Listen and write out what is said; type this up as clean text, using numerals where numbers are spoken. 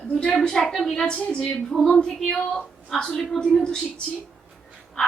দুইটার বিষয়ে একটা মিল আছে যে ভ্রমণ থেকেও আসলে প্রতিনিয়ত শিখছি।